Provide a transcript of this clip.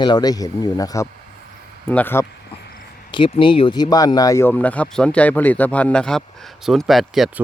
ให้เราได้เห็นอยู่นะครับ คลิปนี้อยู่ที่บ้านนายมนะครับ สนใจผลิตภัณฑ์นะครับ 087